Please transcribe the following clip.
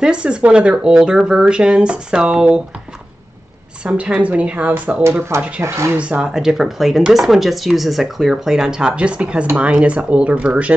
This is one of their older versions, so sometimes when you have the older project, you have to use a different plate. And this one just uses a clear plate on top just because mine is an older version.